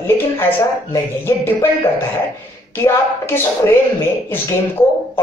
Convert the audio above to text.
लेकिन ऐसा नहीं है। ये डिपेंड करता है कि आप किस फ्रेम में इस गेम को।